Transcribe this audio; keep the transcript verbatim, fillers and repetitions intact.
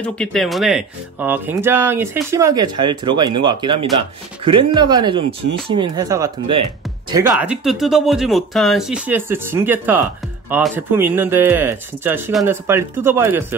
해줬기 때문에 어, 굉장히 세심하게 잘 들어가 있는 것 같긴 합니다. 그렌라간에 좀 진심인 회사 같은데, 제가 아직도 뜯어보지 못한 씨씨에스 진게타 아, 제품이 있는데 진짜 시간 내서 빨리 뜯어봐야겠어요.